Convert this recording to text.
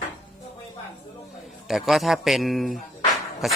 แต่ก็ถ้าเป็น